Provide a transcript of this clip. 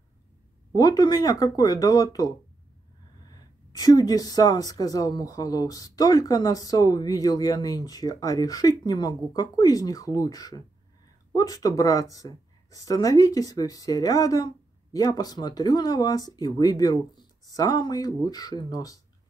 Вот у меня какое долото!» «Чудеса!» — сказал Мухолов. «Столько носов видел я нынче, а решить не могу, какой из них лучше. Вот что, братцы, становитесь вы все рядом, я посмотрю на вас и выберу самый лучший нос».